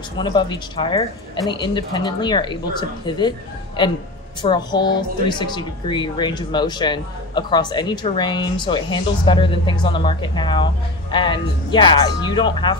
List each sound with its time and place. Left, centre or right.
0.2 s speech: centre